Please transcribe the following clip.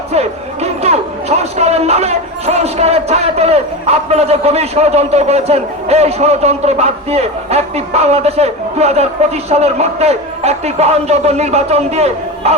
কিন্তু সংস্কারের নামে সংস্কারের ছায়াতলে আপনারা যে গভীর ষড়যন্ত্র করেছেন, এই ষড়যন্ত্র বাদ দিয়ে একটি বাংলাদেশে 2025 সালের মধ্যে একটি গ্রহণযোগ্য নির্বাচন দিয়ে।